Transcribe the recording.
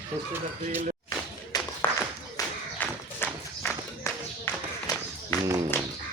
হুম।